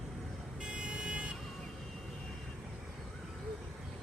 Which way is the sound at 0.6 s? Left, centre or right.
Centre.